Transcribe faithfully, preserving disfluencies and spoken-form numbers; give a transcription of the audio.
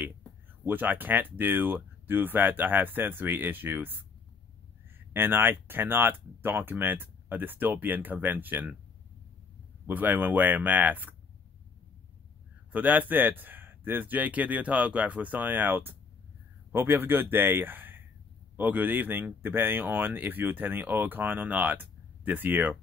Which I can't do due to the fact I have sensory issues. And I cannot document a dystopian convention with anyone wearing a mask. So that's it. This is J K the Autographer signing out. Hope you have a good day or good evening, depending on if you're attending Otakon or not this year.